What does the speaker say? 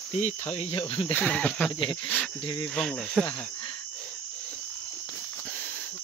Tí thở giờ đây là đi vòng rồi sao.